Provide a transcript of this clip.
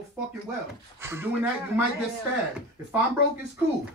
Fucking well. For doing that, you might get stabbed. If I'm broke, it's cool.